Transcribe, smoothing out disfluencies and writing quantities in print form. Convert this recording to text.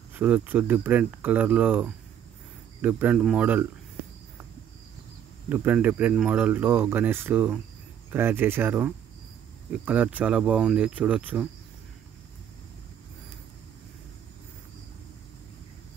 చూడొచ్చు, different colour లో different model, different different model లో గణేష్ తయారు చేశారు. ఈ కలర్ చాలా బాగుంది, చూడొచ్చు.